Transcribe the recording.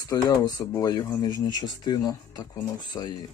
Стояв, це була його нижня частина, так воно все і.